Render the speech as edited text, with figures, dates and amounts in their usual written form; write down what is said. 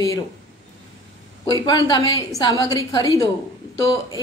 વેરો. કોઈ પણ તમે સામગ્રી ખરીદો તો.